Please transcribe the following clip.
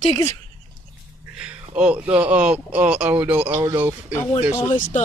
Take his. Oh no! Oh, I don't know. I don't know if I want all his stuff.